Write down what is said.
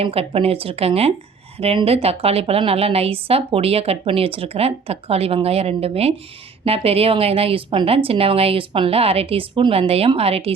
Cut பண்ணி வச்சுருக்கேங்க. 2 தக்காளி பழம் நல்லா நைஸாக பொடியாக கட் பண்ணி வச்சுருக்கிறேன். தக்காளி வெங்காயம் ரெண்டுமே. நான் பெரிய வெங்காயம் தான் யூஸ் பண்ணுறேன், சின்ன வெங்காயம் யூஸ் பண்ணல. அரை டீஸ்பூன் வெந்தயம், அரை.